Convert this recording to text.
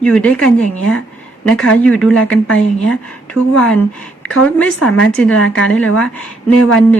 อยู่ด้วยกันอย่างเงี้ยนะคะ อยู่ดูแลกันไปอย่างเงี้ย ทุกวันเขาไม่สามารถจินตนาการได้เลยว่า ในวันหนึ่ง